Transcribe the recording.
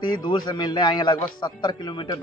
ही दूर से मिलने आई हैं, लगभग 70 किलोमीटर।